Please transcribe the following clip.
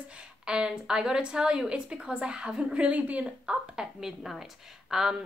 And I gotta tell you, it's because I haven't really been up at midnight.